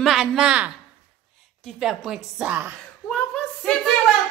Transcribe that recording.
Mana ki fè prank sa. Ou avanse. Titi.